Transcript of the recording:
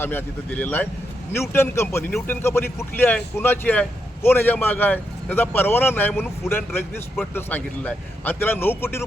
आम्ही आज इथं दिलेला आहे. Newton company, Newton company कुठली आहे, कुणाची आहे, कोण ह्याच्या मागं आहे, त्याचा परवाना नाही म्हणून फूड अँड ड्रग्जनी स्पष्ट सांगितलेलं आहे आणि त्याला 9 कोटी.